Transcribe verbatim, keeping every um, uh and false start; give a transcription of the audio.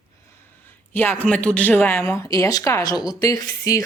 Як ми тут живемо. І я ж кажу, у тих всіх.